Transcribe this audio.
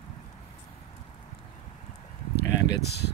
And it's